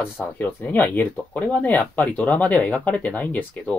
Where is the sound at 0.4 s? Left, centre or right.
Left.